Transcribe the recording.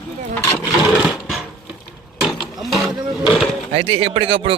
అయితే ఎప్పటికప్పుడు.